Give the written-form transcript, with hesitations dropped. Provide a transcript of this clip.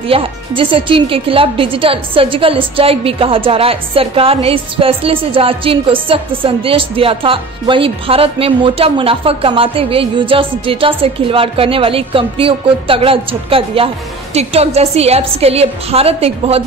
दिया है, जिसे चीन के खिलाफ digital surgical strike भी कहा जा रहा है। सरकार ने इस फैसले से जहां चीन को सख्त संदेश दिया था, वहीं भारत में मोटा मुनाफा कमाते हुए यूजर्स डेटा से खिलवाड़ करने वाली कंपनियों को तगड़ा झटका दिया है। टिकटॉक जैसी ऐप्स के लिए भारत एक बहुत